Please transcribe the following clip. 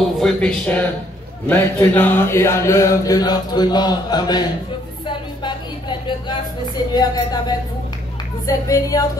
Pauvres pécheurs, maintenant et à l'heure de notre mort. Amen. Je vous salue Marie, pleine de grâce, le Seigneur est avec vous. Vous êtes bénie entre